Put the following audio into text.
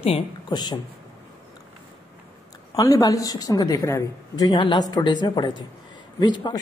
हैं question only biology section का देख रहे हैं अभी, जो यहाँ लास्ट 2 डेज में पढ़े थे। विच।